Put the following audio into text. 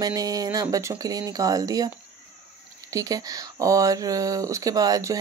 मैंने ना बच्चों के लिए निकाल दिया, ठीक है। और उसके बाद जो है।